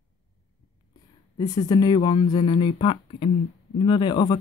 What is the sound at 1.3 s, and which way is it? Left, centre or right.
Speech, centre.